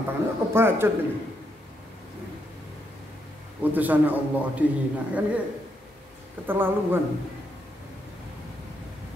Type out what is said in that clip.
Kebacut ini. Utusannya Allah dihina kan keterlaluan.